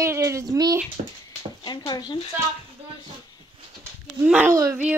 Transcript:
It is me and Carson. Stop doing some metal review.